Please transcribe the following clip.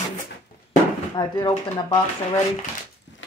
I did open the box already.